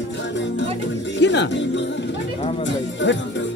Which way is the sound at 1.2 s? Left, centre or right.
Left.